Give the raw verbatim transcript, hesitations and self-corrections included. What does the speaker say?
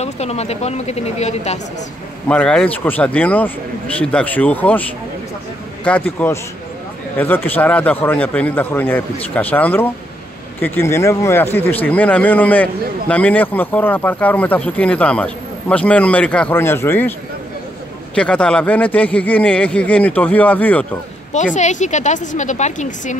Το ονοματεπώνυμο και την ιδιότητά σας. Μαργαρίτης Κωνσταντίνος, συνταξιούχος, κάτοικος εδώ και σαράντα χρόνια, πενήντα χρόνια επί της Κασσάνδρου και κινδυνεύουμε αυτή τη στιγμή να, μείνουμε, να μην έχουμε χώρο να παρκάρουμε τα αυτοκίνητά μας. Μας μένουν μερικά χρόνια ζωής και καταλαβαίνετε έχει γίνει, έχει γίνει το βίο αβίωτο. και... Πώς έχει η κατάσταση με το πάρκινγκ σήμερα;